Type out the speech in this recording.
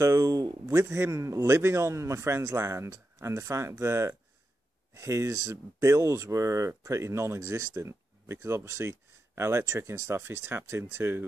So with him living on my friend's land and the fact that his bills were pretty non-existent, because obviously electric and stuff, he's tapped into